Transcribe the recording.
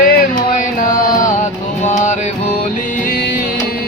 ময়না তোমার বলি।